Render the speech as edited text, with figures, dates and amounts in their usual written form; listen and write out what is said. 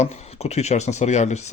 Kutu içerisinde sarı yerli.